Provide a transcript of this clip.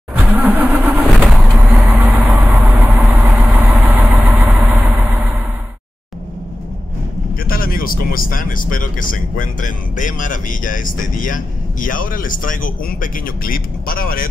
¿Qué tal, amigos? ¿Cómo están? Espero que se encuentren de maravilla este día. Y ahora les traigo un pequeño clip para variar.